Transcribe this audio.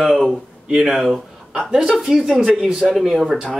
You know, there's a few things that you've said to me over time.